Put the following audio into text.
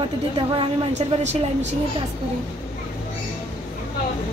দিতে হয়। আমি মানুষের বাড়ি সেলাই মেশিনের কাজ করি।